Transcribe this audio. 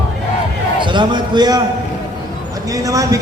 Salamat, Kuya. At ngayon naman,